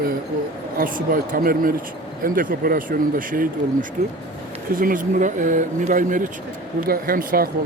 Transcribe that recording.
O Astsubay Tamer Meriç Hendek Operasyonu'nda şehit olmuştu. Kızımız Miray Meriç burada hem sağ kol.